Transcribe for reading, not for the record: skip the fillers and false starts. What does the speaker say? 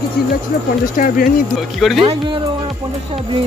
চিল্লাচ্ছিল 50 টাকা বিরিয়ানি। কি করবি? 50 টাকা বিরিয়ানি।